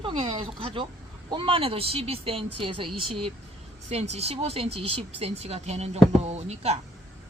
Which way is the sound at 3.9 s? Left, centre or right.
Right.